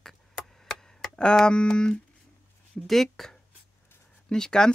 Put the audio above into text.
Dick, nicht ganz.